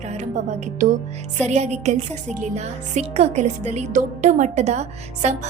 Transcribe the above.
ಪ್ರಾರಂಭವಾಗಿತ್ತು. ಸರಿಯಾಗಿ ಕೆಲಸ ಸಿಗಲಿಲ್ಲ. ಸಿಕ್ಕ ಕೆಲಸದಲ್ಲಿ ದೊಡ್ಡ ಮಟ್ಟದ.